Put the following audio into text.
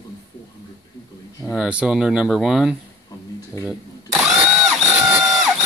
Alright, cylinder number one. Hit it.